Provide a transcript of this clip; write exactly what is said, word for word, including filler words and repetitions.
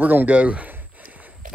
We're gonna go.